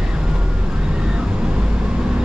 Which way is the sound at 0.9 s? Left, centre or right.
Centre.